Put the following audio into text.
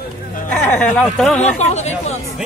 É, Lautão, né? Corda vem quantos?